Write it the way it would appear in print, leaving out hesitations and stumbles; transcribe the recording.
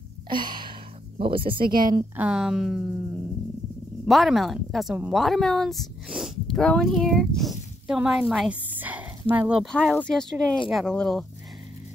What was this again? Watermelon. Got some watermelons growing here. Don't mind my little piles yesterday. I got a little